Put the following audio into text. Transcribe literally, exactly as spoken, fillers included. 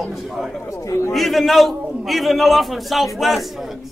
Even though, even though I'm from Southwest,